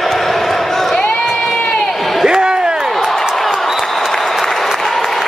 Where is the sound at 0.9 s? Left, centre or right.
Left.